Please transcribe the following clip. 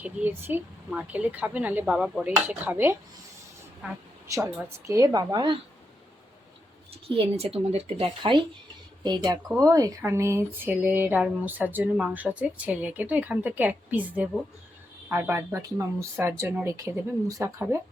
দিয়েছি, মা খেলে খাবে, নাহলে বাবা পরে এসে খাবে। আর চলো আজকে বাবা কি এনেছে তোমাদেরকে দেখাই। এই দেখো, এখানে ছেলের আর মুসার জন্য মাংস আছে। ছেলেকে তো এখান থেকে এক পিস দেবো, আর বাদ বাকি মা মুসার জন্য রেখে দেবে, মুসা খাবে।